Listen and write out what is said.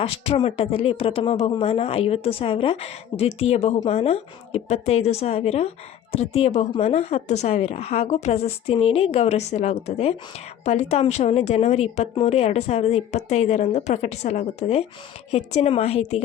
ರಾಷ್ಟ್ರಮಟ್ಟದಲ್ಲಿ ಪ್ರಥಮ ಬಹುಮಾನ 50,000, ದ್ವಿತೀಯ ಬಹುಮಾನ 25,000, ತೃತೀಯ ಬಹುಮಾನ 10,000 ಹಾಗೂ ಪ್ರಶಸ್ತಿ ನೀಡಿ ಗೌರವಿಸಲಾಗುತ್ತದೆ. ಫಲಿತಾಂಶವನ್ನು ಜನವರಿ 23, 2025ರಂದು ಪ್ರಕಟಿಸಲಾಗುತ್ತದೆ. ಹೆಚ್ಚಿನ ಮಾಹಿತಿ.